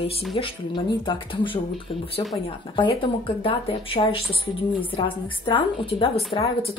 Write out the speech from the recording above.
Семье, что ли, но они и так там живут, как бы все понятно. Поэтому, когда ты общаешься с людьми из разных стран, у тебя выстраивается